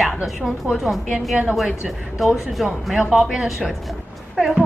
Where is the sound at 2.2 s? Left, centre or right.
Centre.